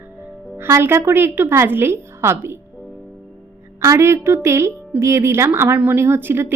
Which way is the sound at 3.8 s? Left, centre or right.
Right.